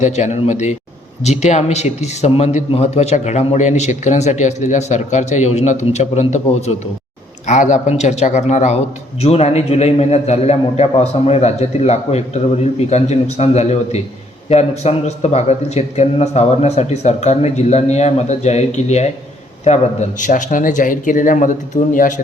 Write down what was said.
त्या चॅनलमध्ये, जिथे आम्ही शेतीशी संबंधित महत्त्वाच्या घडामोडी आणि शेतकऱ्यांसाठी असलेल्या सरकारच्या योजना तुमच्यापर्यंत पोहोचवतो. आज आपण चर्चा करणार आहोत, जून आणि जुलै महिन्यात झालेल्या मोठ्या पावसामुळे राज्यातील लाखो हेक्टरवरील पिकांचे नुकसान झाले होते. या नुकसानग्रस्त भागातील शेतकऱ्यांना सावरण्यासाठी सरकारने जिल्हानिहाय मदत जाहीर केली आहे. त्याबद्दल शासनाने जाहीर केलेल्या मदतीतून या.